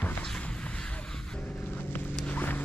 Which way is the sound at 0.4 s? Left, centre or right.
Left.